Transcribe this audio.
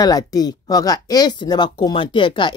Te kaka ese na bacommentaire kaka.